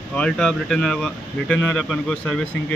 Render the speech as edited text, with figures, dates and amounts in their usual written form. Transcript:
All top retainer अपन को servicing के।